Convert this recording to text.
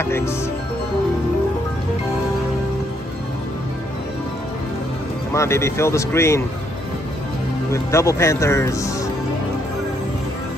Graphics. Come on, baby, fill the screen with double Panthers.